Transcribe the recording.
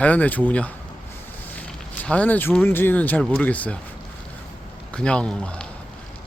자연에 좋으냐? 자연에 좋은지는 잘 모르겠어요. 그냥.